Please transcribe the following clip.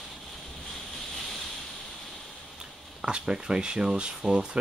Aspect ratios 4:3.